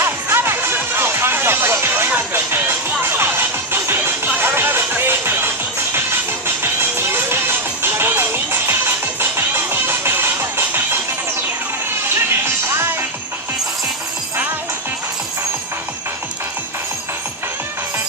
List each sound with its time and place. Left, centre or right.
0.0 s music: right
12.1 s music: right